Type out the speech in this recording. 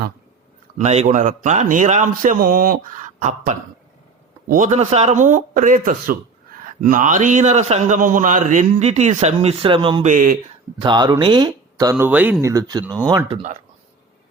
నయగుణరత్న నీరాంశము upon, ఓదనసారము రేతస్సు, నారీనర సంగమమున రెండిటి సమ్మిశ్రమంబే దారుని తనువై నిలుచును అంటున్నారు.